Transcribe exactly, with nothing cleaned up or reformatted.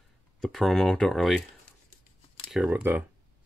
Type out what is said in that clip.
The promo, don't really care about the